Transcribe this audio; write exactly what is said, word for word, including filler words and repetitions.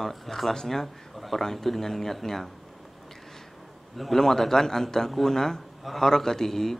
Ikhlasnya orang itu dengan niatnya. Beliau mengatakan antakuna harakatihi.